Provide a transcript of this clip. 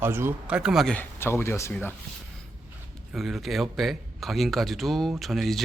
아주 깔끔하게 작업이 되었습니다. 여기 이렇게 에어백 각인까지도 전혀.